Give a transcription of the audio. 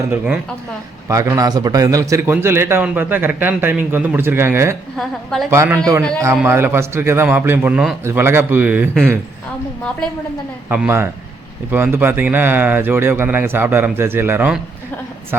இருந்திருக்கும். ஆமா. பார்க்கணும்னு ஆசைப்பட்டோம். இருந்தாலும் சரி கொஞ்சம் லேட் ஆகும்னு பார்த்தா கரெக்டான டைமிங்க்கு வந்து முடிச்சிருக்காங்க. 12 1. ஆமாம், அதில் ஃபர்ஸ்ட் இருக்கிறதா மாப்பிள்ளையும் பொண்ணும். இது வளகாப்பு. ஆமா, மாப்பிள்ளை மட்டும் தானே. ஆமாம், இப்போ வந்து பார்த்தீங்கன்னா ஜோடியாக உட்காந்து நாங்கள் சாப்பிட ஆரம்பிச்சாச்சு எல்லாரும்.